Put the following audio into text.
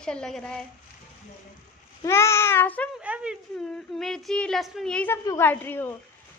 अच्छा लग रहा है। मैं आसम अभी मिर्ची लहसुन यही सब क्यों काट रही हो?